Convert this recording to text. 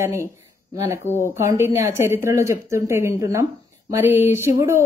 అని మనకు కౌండిన్య చరిత్రలో చెప్తుంటే వింటున్నాం. మరి శివుడు